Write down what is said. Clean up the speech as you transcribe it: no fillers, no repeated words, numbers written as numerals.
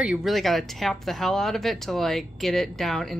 You really got to tap the hell out of it to like get it down.